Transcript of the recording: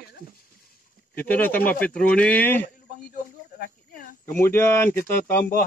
Kita dah tambah petrol ni. Kemudian kita tambah.